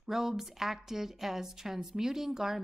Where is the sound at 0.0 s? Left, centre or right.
Centre.